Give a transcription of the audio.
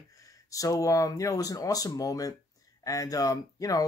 So, you know, it was an awesome moment. And, you know,